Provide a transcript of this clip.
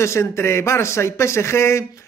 Entre Barça y PSG.